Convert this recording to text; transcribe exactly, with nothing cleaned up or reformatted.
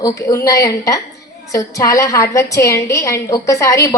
Okay ఉన్నాయంట. So చాలా hard work చేయండి అండ్ ఒక్కసారి.